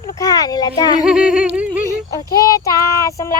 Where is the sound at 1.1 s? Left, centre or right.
Centre.